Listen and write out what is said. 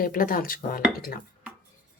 షేప్లో తాల్చుకోవాలి ఇట్లా.